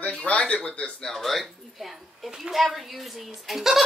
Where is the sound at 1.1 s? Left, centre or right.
Centre.